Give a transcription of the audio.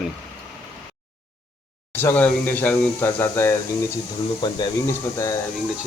अशा प्रकारे विघ्नेश जात आहे. विघ्नेशची धर्म पण तयार, विघ्नेश पण तयार आहे. विघ्नेश.